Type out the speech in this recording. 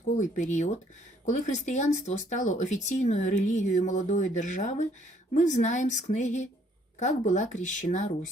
Період, коли християнство стало офіційною релігією молодої держави, ми знаємо з книги «Как была крещена Русь».